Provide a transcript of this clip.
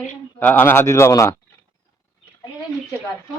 আমি হাত দিতে পারবো না।